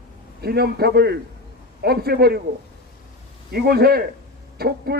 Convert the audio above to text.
기념탑을 없애버리고 이곳에 촛불.